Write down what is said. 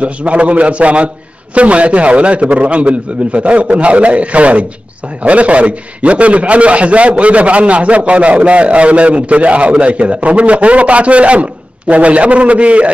تسمح لكم الاعتصامات. ثم يأتي هؤلاء يتبرعون بالفتاوى، يقول هؤلاء خوارج. صحيح. هؤلاء خوارج. يقول افعلوا أحزاب، وإذا فعلنا أحزاب قالوا هؤلاء مبتدعة، هؤلاء كذا. ربما يقولون طاعة ولي الأمر، وولي الأمر الذي.